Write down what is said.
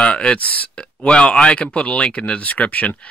It's, well, I can put a link in the description.